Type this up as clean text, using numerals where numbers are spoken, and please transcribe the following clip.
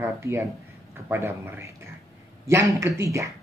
Perhatian kepada mereka. Yang ketiga,